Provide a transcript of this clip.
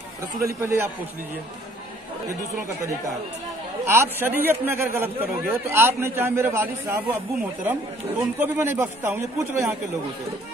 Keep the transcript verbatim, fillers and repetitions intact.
रसूल अली पहले आप पूछ लीजिए, ये दूसरों का तरीका है। आप शरीयत में अगर गलत करोगे तो आप नहीं चाहे मेरे वालिद साहब हो, अब्बू मोहतरम, तो उनको भी मैं नहीं बख्शता हूँ। ये पूछ लो यहाँ के लोगों से।